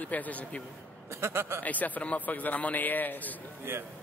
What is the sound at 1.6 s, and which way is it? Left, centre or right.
A man's voice, left.